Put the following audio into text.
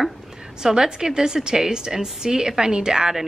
So let's give this a taste and see if I need to add any.